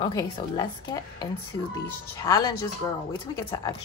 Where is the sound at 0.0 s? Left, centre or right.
Centre.